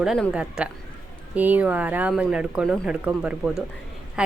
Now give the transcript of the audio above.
ಕೂಡ ನಮ್ಗೆ ಹತ್ರ, ಏನು ಆರಾಮಾಗಿ ನಡ್ಕೊಂಡು ನಡ್ಕೊಂಡು ಬರ್ಬೋದು.